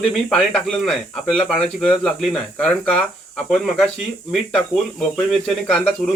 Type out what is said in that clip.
मी पाणी टाकलेलं नाही, आपल्याला पाण्याची गरज लागली नाही, कारण का आपण मगाशी मीठ टाकून भोपळी मिरची आणि कांदा चुरून.